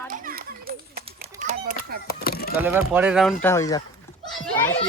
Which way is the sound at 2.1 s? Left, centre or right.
Left.